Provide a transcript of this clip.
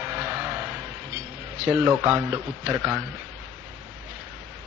છેલ્લો કાંડ ઉત્તરકાંડ.